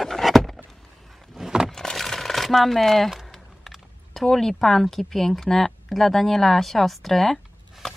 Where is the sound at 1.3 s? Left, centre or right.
Centre.